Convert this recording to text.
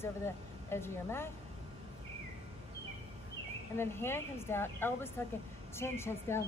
Over the edge of your mat. And then hand comes down, elbows tucked in, chin chest down.